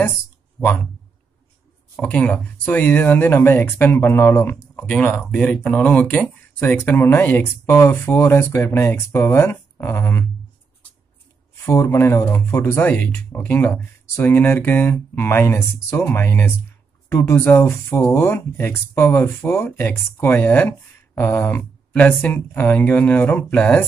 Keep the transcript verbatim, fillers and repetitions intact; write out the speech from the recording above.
One ஓகேங்களா? So இது வந்து நம்ம எக்ஸ்பெண்ட் பண்ணாலும் ஓகேங்களா, அப்படியே ரைட் பண்ணாலும் okay. So expand பண்ணால் எக்ஸ் பவர் ஃபோரை ஸ்கொயர் பண்ணால் X power four பண்ணால் என்ன வரும்? Four two ஜா எயிட், ஓகேங்களா? ஸோ இங்கே என்ன இருக்குது? Minus. So minus two two za four x power four x square plus in இங்கே வந்து என்ன வரும்? ப்ளஸ்.